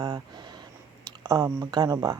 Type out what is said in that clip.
Magkano ba?